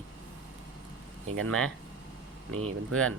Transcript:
เห็นกันไหม นี่เพื่อนๆ